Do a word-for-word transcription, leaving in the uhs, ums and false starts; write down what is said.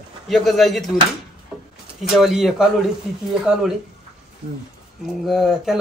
एकच गाय घेतली होती, तिच्यावाली एक कालोडी, ती ती एक कालोडी. मग त्यांना.